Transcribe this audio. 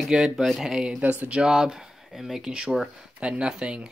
Good, but hey, it does the job and making sure that nothing